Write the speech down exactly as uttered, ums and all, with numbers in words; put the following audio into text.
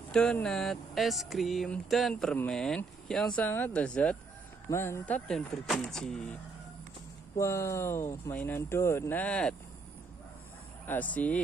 Donat, es krim, dan permen yang sangat lezat, mantap dan bergizi. Wow, mainan donat. Asik.